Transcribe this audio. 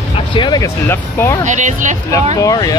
Actually, I think it's Lift Bar. It is Lift Bar. Lift Bar, yeah.